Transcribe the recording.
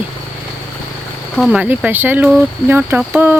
Họ mà đi phải sai lu nhau trâu bơ.